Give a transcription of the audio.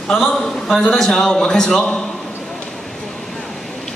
好了吗？欢迎大家，我们开始喽。